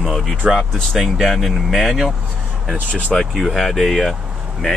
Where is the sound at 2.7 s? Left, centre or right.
Right.